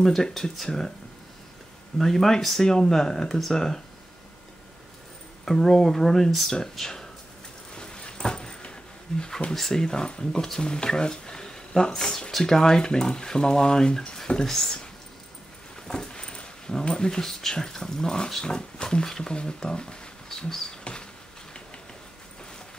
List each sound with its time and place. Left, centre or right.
0.0 s speech: centre
2.0 s speech: centre
5.4 s speech: centre
7.7 s a sound: left
9.1 s speech: left
15.9 s speech: left